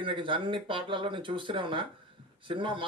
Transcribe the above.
అన్ని పాటలలో నేను చూస్తూనే ఉన్నా. సినిమా.